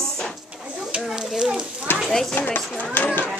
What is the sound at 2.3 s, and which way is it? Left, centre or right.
Speech, left.